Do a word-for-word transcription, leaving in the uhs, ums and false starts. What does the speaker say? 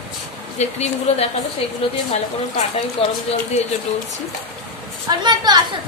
যে ক্রিমগুলো দেখালো সেইগুলো দিয়ে ভালো করে পাটা আমি গরম জল দিয়ে যে ডলছি। আর মা একটু আসো।